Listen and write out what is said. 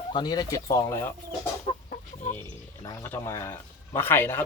ตอนนี้ได้7ฟองแล้ว นี่นางก็จะมาไข่นะครับ